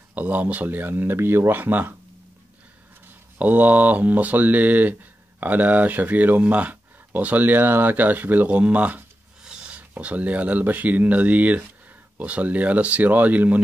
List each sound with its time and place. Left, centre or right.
0.1 s speech: right
3.3 s speech: right